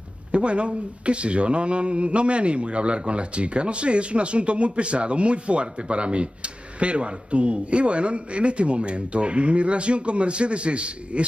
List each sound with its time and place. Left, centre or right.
0.3 s speech: right